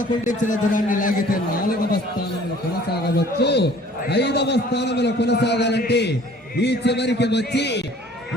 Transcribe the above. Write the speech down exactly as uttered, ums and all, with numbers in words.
పదకొండించుల దూరాన్ని లాగితే నాలుగవ స్థానంలో కొనసాగవచ్చు. ఐదవ స్థానంలో కొనసాగాలంటే ఈ చివరికి వచ్చి.